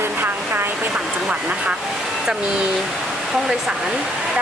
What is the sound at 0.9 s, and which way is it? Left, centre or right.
Vehicle, centre.